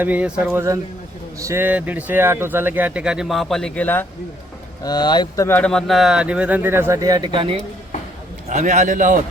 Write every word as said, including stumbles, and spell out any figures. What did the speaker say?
आम्ही सर्वजण शे दीडशे ऑटो चालक या ठिकाणी महापालिकेला अ, आयुक्त मॅडमांना निवेदन देण्यासाठी या ठिकाणी आम्ही आलेलो आहोत.